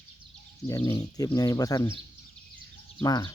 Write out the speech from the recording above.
เดี๋ยวนี้ทีมใหญ่บ่ทัน มา